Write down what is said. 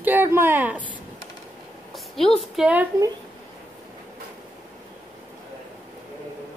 Scared my ass. You scared me.